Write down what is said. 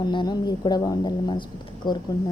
ఉన్నాను. మీరు కూడా బాగుండాలని మనస్ఫూర్తిగా కోరుకుంటున్నాను.